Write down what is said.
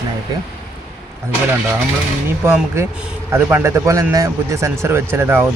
ആയിട്ട്. അതുപോലെ ഉണ്ടോ നമ്മൾ ഇനിയിപ്പോൾ നമുക്ക് അത് പണ്ടത്തെ പോലെ തന്നെ പുതിയ സെൻസർ വെച്ചാൽ അതാവും.